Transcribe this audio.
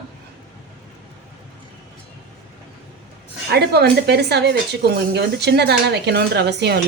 அடுப்பை வந்து பெருசாகவே வச்சுக்கோங்க. இங்கே வந்து சின்னதாலாம் வைக்கணுன்ற அவசியம் இல்லை.